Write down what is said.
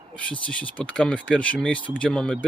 Wszyscy się spotkamy w pierwszym miejscu, gdzie mamy być.